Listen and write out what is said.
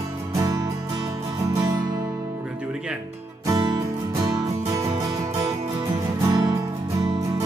We're going to do it again.